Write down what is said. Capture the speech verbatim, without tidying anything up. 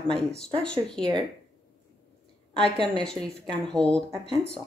My stretcher here, I can measure if I can hold a pencil.